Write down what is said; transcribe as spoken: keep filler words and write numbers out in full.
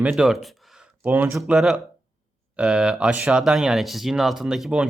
dört. Boncukları e, aşağıdan, yani çizginin altındaki boncuk.